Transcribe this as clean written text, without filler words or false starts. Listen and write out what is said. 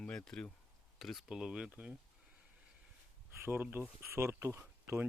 Метрів 3,5 сорту.